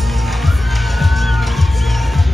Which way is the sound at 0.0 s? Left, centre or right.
Centre.